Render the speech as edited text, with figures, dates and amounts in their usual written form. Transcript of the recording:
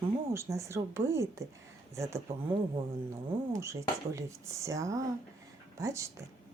Можна зробити за допомогою ножиць, олівця. Бачите?